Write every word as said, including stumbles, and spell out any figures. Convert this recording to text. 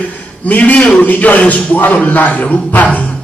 Mi rí èrò níjọ́ yẹn, ṣùgbọ́n àlọ́ la ẹ̀rù bà mí.